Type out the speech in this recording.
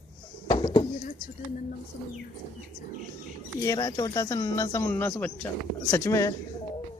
ये रहा छोटा नन्ना सा मुन्ना सा बच्चा। ये रहा छोटा सा नन्ना सा मुन्ना सा बच्चा, सच में है।